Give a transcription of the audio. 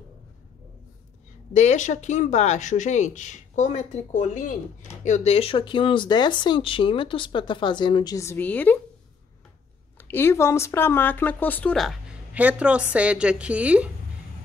Deixa aqui embaixo, gente. Como é tricoline, eu deixo aqui uns 10 centímetros pra tá fazendo o desvire. E vamos pra máquina costurar. Retrocede aqui.